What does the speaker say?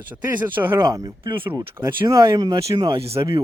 1000 грамів, плюс ручка. Починаємо начинать забивати.